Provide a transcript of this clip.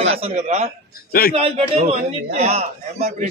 ఏయ్.